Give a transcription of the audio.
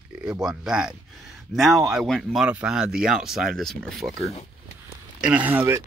It wasn't bad. Now I went and modified the outside of this motherfucker, and I have it.